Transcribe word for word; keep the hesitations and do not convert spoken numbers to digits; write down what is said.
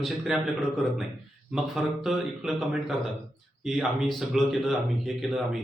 शेतकरी आपल्याकडं करत नाही. मग फक्त इकडं कमेंट करतात की आम्ही सगळं केलं, आम्ही हे केलं, आम्ही.